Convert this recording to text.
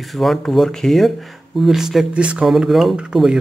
If you want to work here, we will select this common ground to measure.